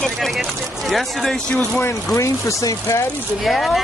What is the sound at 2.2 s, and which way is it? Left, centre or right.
Speech, left.